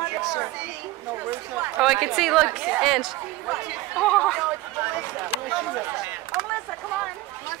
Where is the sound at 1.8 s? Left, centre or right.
Centre.